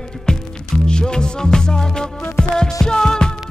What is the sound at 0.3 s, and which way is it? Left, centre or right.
Music, left.